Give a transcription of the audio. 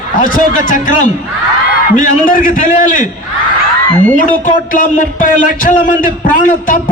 అశోక చక్రం మీ అందరికీ తెలియాలి. 3,30,00,000 మంది ప్రాణ.